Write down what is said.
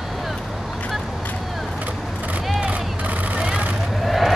예, 이거.